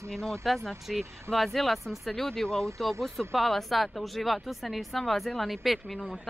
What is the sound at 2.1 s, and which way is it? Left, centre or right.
Speech, centre.